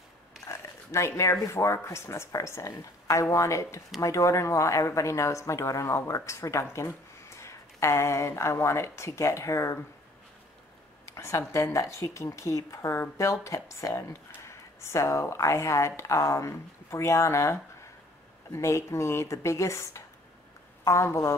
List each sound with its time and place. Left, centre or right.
0.5 s speech: left
11.1 s speech: left